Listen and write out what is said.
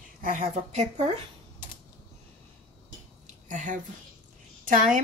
I have a pepper. I have thyme.